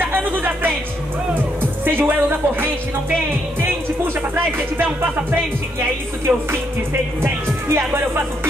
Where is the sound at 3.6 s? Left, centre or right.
Right.